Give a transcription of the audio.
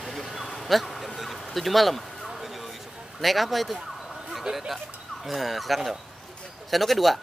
Hah? Jam 7. 7 malam? 7 isuk. Naik apa itu? Naik kereta. Nah, silakan coba. Sendoknya 2.